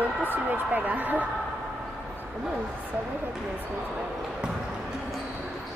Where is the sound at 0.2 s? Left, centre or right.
Right.